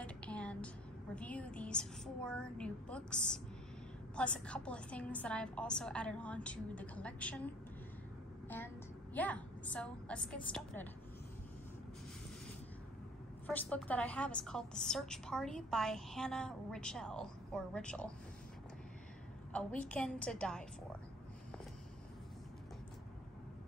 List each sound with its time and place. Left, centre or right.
0.0 s music: centre
1.1 s a woman's voice: centre
13.5 s a woman's voice: centre
19.5 s a woman's voice: centre